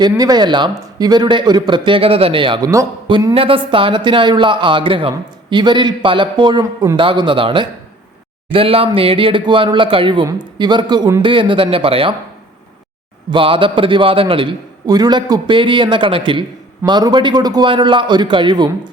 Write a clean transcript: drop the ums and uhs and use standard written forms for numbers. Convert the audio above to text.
എന്നിവയെല്ലാം ഇവരുടെ ഒരു പ്രത്യേകത തന്നെയാകുന്നു. ഉന്നത സ്ഥാനത്തിനായുള്ള ആഗ്രഹം ഇവരിൽ പലപ്പോഴും ഉണ്ടാകുന്നതാണ്. ഇതെല്ലാം നേടിയെടുക്കുവാനുള്ള കഴിവും ഇവർക്ക് ഉണ്ട് എന്ന് തന്നെ പറയാം. വാദപ്രതിവാദങ്ങളിൽ ഉരുളക്കുപ്പേരി എന്ന കണക്കിൽ മറുപടി കൊടുക്കുവാനുള്ള ഒരു കഴിവും.